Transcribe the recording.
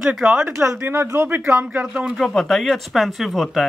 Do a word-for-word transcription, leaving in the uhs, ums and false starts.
Card चलती है ना, जो भी काम करता है उनको पता ही एक्सपेंसिव होता है।